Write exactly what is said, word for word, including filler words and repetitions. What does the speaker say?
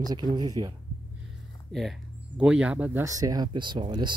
Aqui no viveiro. É goiaba da serra, pessoal, olha só.